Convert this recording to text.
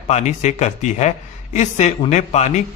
पानी से करती है। इससे उन्हें पानी।